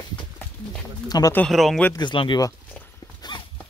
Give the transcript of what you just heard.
আমরা তো রং ওয়েত গেছিলাম কিবা।